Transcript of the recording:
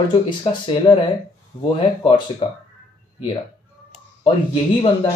और जो इसका सेलर है वो है कॉर्सिका, ये रहा। और यही बंदा